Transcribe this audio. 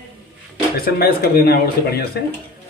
ऐसे मैश कर देना है और से बढ़िया से।